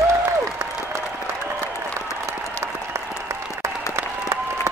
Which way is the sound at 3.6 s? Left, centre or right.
Right.